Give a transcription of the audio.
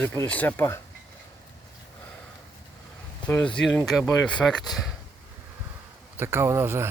Прищепа. То зіронька або ефект. Така вона вже.